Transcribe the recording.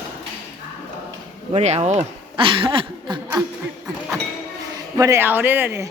บ่ได้เอา บ่ได้เอาเด้อนี่